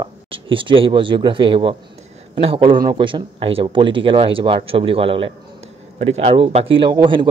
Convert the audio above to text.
History আহিব, geography আহিব, মানে সকলো ধৰণৰ কুৱেশ্যন আহি যাব, পলিটিকেলৰ আহি যাব আৰ্টছৰ বুলি কোৱাৰ লগে লগে। গতিকে আৰু বাকীবিলাকো সেনেকুৱা।